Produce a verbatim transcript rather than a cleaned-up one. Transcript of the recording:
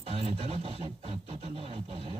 Elle est à l'opposé, totalement à l'opposé.